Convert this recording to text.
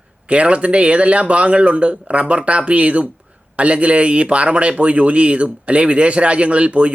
കേരളത്തിന്റെ ഏതെല്ലാം ഭാഗങ്ങളിലുണ്ട് rubber tap ചെയ്തും അല്ലെങ്കിൽ ഈ പാറമടയിൽ പോയി ജോലി ചെയ്തും അല്ലെങ്കിൽ വിദേശ രാജ്യങ്ങളിൽ പോയി.